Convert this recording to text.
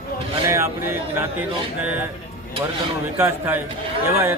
અને આપણી જ્ઞાતિનો કે વર્ગનો વિકાસ થાય એવા.